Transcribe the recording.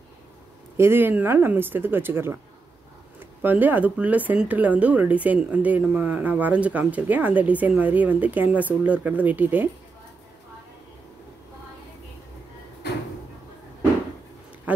எது வேணும்னாலும் நம்ம இஷ்டத்துக்கு வச்சுக்கிடலாம். இப்போ வந்து அதுக்குள்ளே சென்டரில் வந்து ஒரு டிசைன் வந்து நான் வரைஞ்சி காமிச்சிருக்கேன். அந்த டிசைன் மாதிரியே வந்து கேன்வாஸ் உள்ளே இருக்கிறத வெட்டிட்டேன்.